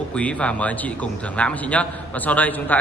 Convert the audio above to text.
Quý và mời anh chị cùng thưởng lãm anh chị nhé. Và sau đây chúng ta.